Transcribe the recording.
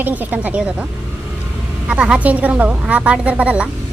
सिस्टमसाठी यूज होतो. आता हा चेंज करून बघू. हा पार्ट जर बदलला.